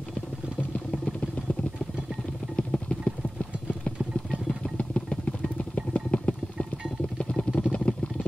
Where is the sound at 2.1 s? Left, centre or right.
Centre.